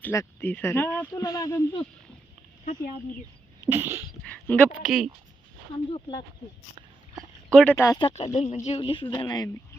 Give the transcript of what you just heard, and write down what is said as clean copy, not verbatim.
लागती सर. हा, तुला लागन झोप. खाती आधुरी. गपकी. आणि झोप लागते. कुठं तर आज सकाळ जेवली सुद्धा नाही मी.